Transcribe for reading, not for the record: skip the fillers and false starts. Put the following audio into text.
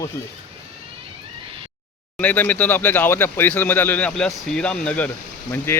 भोसले. पुन्हा एकदा मित्रांनो, आपल्या गावातल्या परिसरामध्ये आलेलो आहे, आपल्या श्रीराम नगर म्हणजे.